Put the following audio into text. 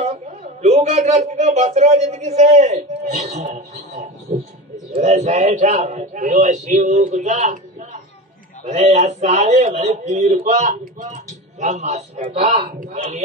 لوگا دراتکگاں، بسرا جتگی سیٹھ۔ شمئے سیٹھ ءَ وشی بو کتا۔ بلے یک سالے، بلے پیر کو، یا مسکتا، گلی